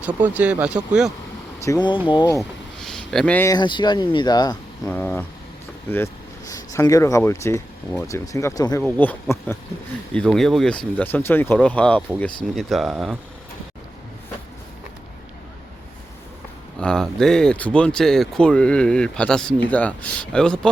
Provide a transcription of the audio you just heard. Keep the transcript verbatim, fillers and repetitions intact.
첫 번째 마쳤고요. 지금은 뭐 애매한 시간입니다. 어, 이제 상계로 가볼지 뭐 지금 생각 좀 해보고 이동해 보겠습니다. 천천히 걸어가 보겠습니다. 아, 네, 두 번째 콜 받았습니다. 아, 여기서 버스.